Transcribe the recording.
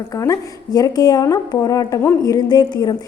இயற்கையான போராட்டமும் இருந்தே தீரும்.